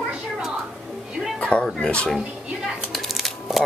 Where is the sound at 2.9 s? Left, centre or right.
Centre.